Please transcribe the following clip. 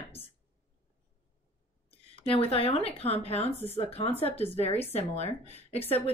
Now with ionic compounds, the concept is very similar, except with